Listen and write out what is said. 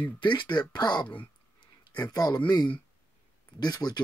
You fix that problem and follow me, this what your